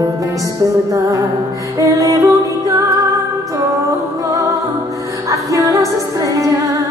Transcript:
Despertar, elevo mi canto hacia las estrellas.